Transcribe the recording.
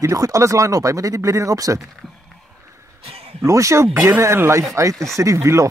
Die goed alles line op. Hy moet net die bloody ding opsit. Los jou bene en lyf uit en sit die wiel op.